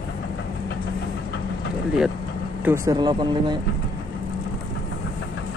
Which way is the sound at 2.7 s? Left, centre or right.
Centre.